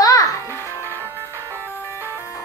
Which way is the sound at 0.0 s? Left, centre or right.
Left.